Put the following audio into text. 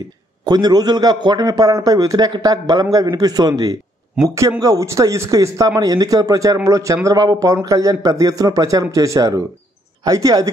కొన్ని రోజులుగా కూటమి పాలనపై వ్యతిరేక టాక్ బలంగా వినిపిస్తోంది. ముఖ్యంగా ఉచిత ఇసుక ఇస్తామని ఎన్నికల ప్రచారంలో చంద్రబాబు, పవన్ కళ్యాణ్ పెద్ద ఎత్తున ప్రచారం చేశారు. అయితే.